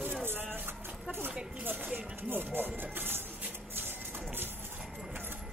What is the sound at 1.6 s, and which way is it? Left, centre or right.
Speech, right.